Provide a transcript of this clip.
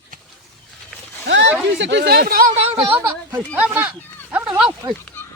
এই, কিসে কিসে? উঠা উঠা উঠা উঠা, উঠা উঠা।